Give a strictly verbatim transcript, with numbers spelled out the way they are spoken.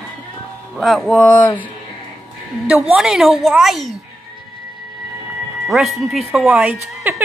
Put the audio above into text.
That was the one in Hawaii. Rest in peace, Hawaii.